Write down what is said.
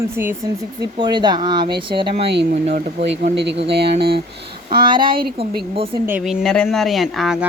Season 6 ഇപ്പോഴിതാ ആവേശകരമായി മുന്നോട്ട് പോയിക്കൊണ്ടിരിക്കുകയാണ്. ആരായിരിക്കും ബിഗ് ബോസിന്റെ വിന്നർ എന്നറിയാൻ.